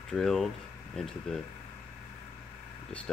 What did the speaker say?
Drilled into the